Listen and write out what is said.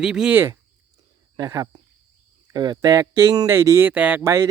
DP นะครับ แตกกิ่งได้ดี แตกใบ